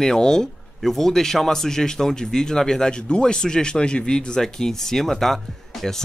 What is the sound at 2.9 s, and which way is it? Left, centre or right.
Speech, left.